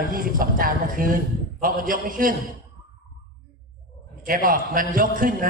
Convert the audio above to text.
22 จานมาคืน เพราะมันยกไม่ขึ้น แกบอกมันยกขึ้นนะ